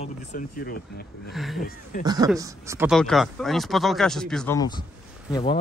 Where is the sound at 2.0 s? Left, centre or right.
Centre.